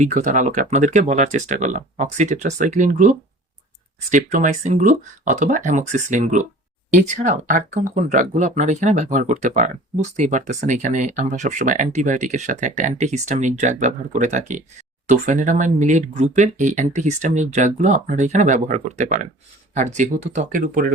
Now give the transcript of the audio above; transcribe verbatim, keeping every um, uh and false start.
অভিজ্ঞতার আলোকে আপনাদেরকে বলার চেষ্টা করলাম। Oxytetracycline group, streptomycin group অথবা অ্যামক্সিসিলিন গ্রুপ। এছাড়াও আর কোন কোন ড্রাগগুলো আপনারা এখানে ব্যবহার করতে পারেন, বুঝতেই পারতেছেন এখানে আমরা সবসময় অ্যান্টিবায়োটিকের সাথে একটা অ্যান্টিহিস্টামিনিক ড্রাগ ব্যবহার করে থাকি। তো ফেনেরামাইন মিলিয়েট গ্রুপের এই অ্যান্টিহিস্টামিনিক ড্রাগগুলো আপনারা এখানে ব্যবহার করতে পারেন। আর যেহেতু ত্বকের উপরে।